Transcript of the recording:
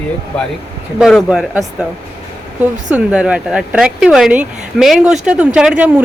एक बारीक छिद्र. बरोबर असतं. खूप सुंदर वाटत, अट्रॅक्टिव्ह. आणि मेन गोष्ट तुमच्याकडे ज्या